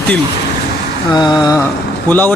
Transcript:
येथील पुलावर.